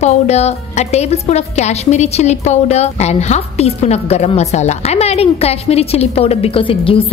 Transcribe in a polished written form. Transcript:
powder, a tablespoon of Kashmiri chili powder and half teaspoon of garam masala. I'm adding Kashmiri chili powder because it gives